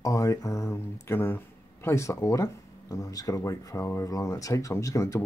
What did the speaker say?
I am going to place that order, and I'm just going to wait for however long that takes. I'm just going to double